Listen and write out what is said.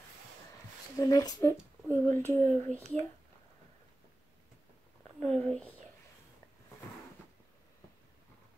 So the next bit we will do over here and over here.